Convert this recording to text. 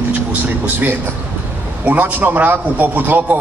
Sliku svijeta. U noćnom mraku poput lopova.